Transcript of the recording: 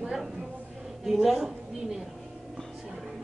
Cuerpo. Dinero. Dinero. Sí.